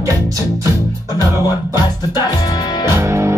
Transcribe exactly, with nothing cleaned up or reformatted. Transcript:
Get you too. Another one bites the dust.